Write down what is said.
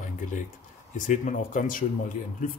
Eingelegt. Hier sieht man auch ganz schön mal die Entlüftung.